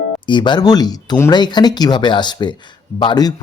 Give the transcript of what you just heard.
এবার বলি তোমরা এখানে কিভাবে আসবে। বারুইপুর।